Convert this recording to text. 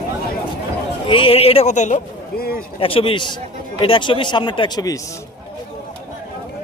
এটা কত হলো? 120। এটা 120, সামনেরটা 120।